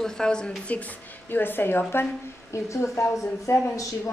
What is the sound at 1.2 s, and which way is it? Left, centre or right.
Speech, left.